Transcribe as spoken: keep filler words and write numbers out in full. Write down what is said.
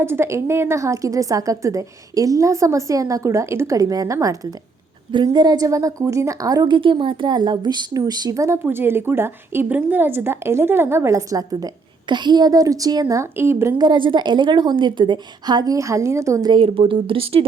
ಎಣ್ಣೆಯನ್ನು ಹಾಕಿದರೆ ಸಾಕಾಗ್ತದೆ, ಎಲ್ಲ ಸಮಸ್ಯೆಯನ್ನು ಕೂಡ ಇದು ಕಡಿಮೆಯನ್ನು ಮಾಡ್ತದೆ. ಭೃಂಗರಾಜವನ್ನು ಕೂದಲಿನ ಆರೋಗ್ಯಕ್ಕೆ ಮಾತ್ರ ಅಲ್ಲ, ವಿಷ್ಣು ಶಿವನ ಪೂಜೆಯಲ್ಲಿ ಕೂಡ ಈ ಭೃಂಗರಾಜದ ಎಲೆಗಳನ್ನು ಬಳಸಲಾಗ್ತದೆ. ಕಹಿಯಾದ ರುಚಿಯನ್ನು ಈ ಭೃಂಗರಾಜದ ಎಲೆಗಳು ಹೊಂದಿರ್ತದೆ. ಹಾಗೆಯೇ ಹಲ್ಲಿನ ತೊಂದರೆ ಇರ್ಬೋದು, ದೃಷ್ಟಿ.